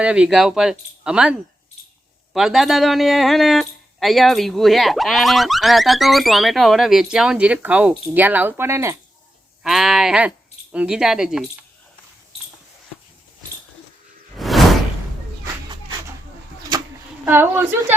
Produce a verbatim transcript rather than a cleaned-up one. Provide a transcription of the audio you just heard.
વીઘા ઉપર અમન પરદા દાદાની હે ને અહીંયા વીઘું હે તાણે. અને અત્યારે તો ટોમેટો હવે વેચી આવું ને જીરીક ખાવું ઘેર લાવવું જ પડે ને. હા હે, ઊંઘી જા દે જીરીક. આવું શું?